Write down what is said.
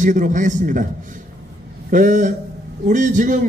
하도록 하겠습니다. 우리 지금.